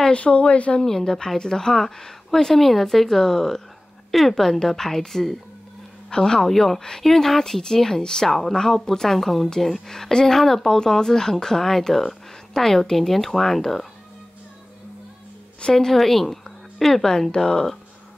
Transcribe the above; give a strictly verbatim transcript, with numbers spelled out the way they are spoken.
再说卫生棉的牌子的话，卫生棉的这个日本的牌子很好用，因为它体积很小，然后不占空间，而且它的包装是很可爱的，带有点点图案的。Center In，日本的。